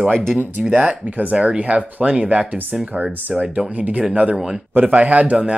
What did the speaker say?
So I didn't do that because I already have plenty of active SIM cards, so I don't need to get another one. But if I had done that,